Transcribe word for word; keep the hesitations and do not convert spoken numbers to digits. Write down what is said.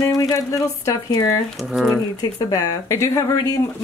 Then we got little stuff here uh-huh. so when he takes a bath. I do have already.